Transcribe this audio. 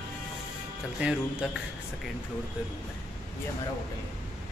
चलते हैं रूम तक, सेकेंड फ्लोर पे रूम है। ये हमारा होटल है।